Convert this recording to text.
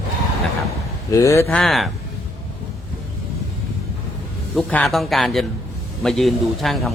นะครับ หรือถ้า ลูกค้าต้องการจะ มายืนดูช่างทำ